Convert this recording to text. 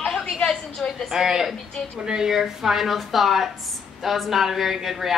I hope you guys enjoyed this video. If you did, what are your final thoughts? That was not a very good reaction.